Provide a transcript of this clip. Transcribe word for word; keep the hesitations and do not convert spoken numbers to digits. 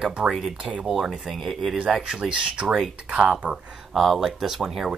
A braided cable or anything. It, it is actually straight copper, uh, like this one here, which